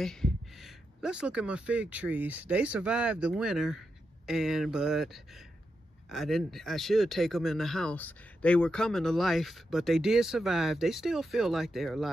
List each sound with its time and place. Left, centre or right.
0.0 s speech: centre